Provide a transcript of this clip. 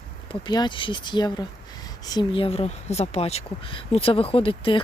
По 5-6 євро, 7 євро за пачку. Ну, це виходить, те, як